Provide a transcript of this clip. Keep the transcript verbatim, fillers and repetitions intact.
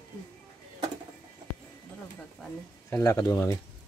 Saan lakad mo, mami?